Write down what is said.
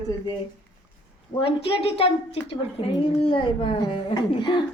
ಒಂಚಗಡ್ಡಿ ತಂದು ಚುಚ್ಚಿ ಬಿಡ್ತೀನಿ. ಇಲ್ಲ.